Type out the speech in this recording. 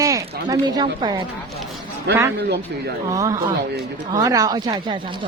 มันมีช่อง8 ไม่ไม่รวมสื่อใหญ่ อ๋อ พวกเราเองยูทูบ อ๋อเราเอาใช่ใช่32